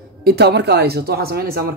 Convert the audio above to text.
Intaa markaa haysato, waxaa samaynaysaa marka.